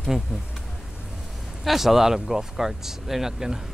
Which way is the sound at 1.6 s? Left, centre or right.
Centre.